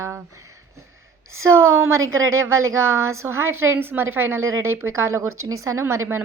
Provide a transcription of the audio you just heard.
So మరి ఇంకా ready అవ్వాలిగా. So hi friends, మరి ఫైనల్లీ రెడీ అయిపోయి కార్లో కూర్చునేసాను. మరి మనం.